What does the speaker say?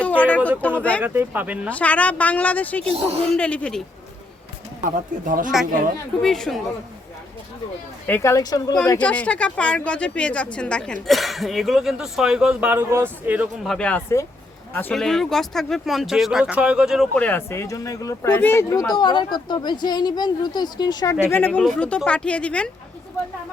Order করতে হবে। কোনো জায়গাতেই পাবেন না। সারা বাংলাদেশে কিন্তু হোম ডেলিভারি। দেখেন, খুবই সুন্দর। এই কালেকশনগুলো দেখেন, 50 টাকা পার গজে পেয়ে যাচ্ছেন দেখেন। এগুলো কিন্তু 6 গজ 12 গজ এরকম ভাবে আছে। আসলে এগুলোর গজ থাকবে 50 টাকা। যেগুলো 6 গজের উপরে আছে, এই জন্য এগুলোর প্রাইস খুবই দ্রুত অর্ডার করতে হবে, যে নেবেন দ্রুত স্ক্রিনশট দিবেন এবং দ্রুত পাঠিয়ে দিবেন।